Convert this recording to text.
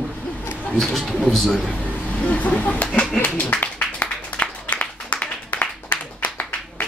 Если что, мы в зале.